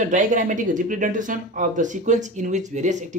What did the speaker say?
Diagrammatic representation of the sequence in which various.